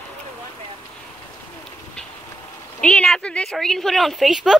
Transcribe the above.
Ian, after this, are you gonna put it on Facebook?